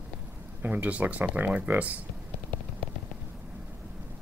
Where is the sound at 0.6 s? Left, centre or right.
Right.